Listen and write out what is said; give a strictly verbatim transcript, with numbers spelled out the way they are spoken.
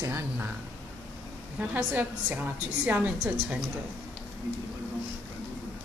怎样拿？你看，它是要想拿去下面这层的。